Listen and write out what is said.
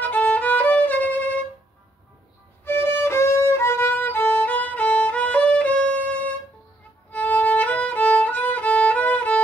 (no speech)